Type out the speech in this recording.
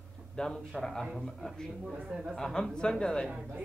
دا موږ سره اهم اپشن دی. اهم څنګه دی؟